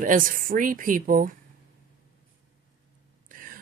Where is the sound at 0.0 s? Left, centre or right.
Right.